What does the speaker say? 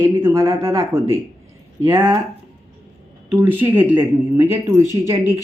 हे मी तुम्हाला आता दाखवते. या तुळशी घेतल्यात मी, म्हणजे तुळशीच्या.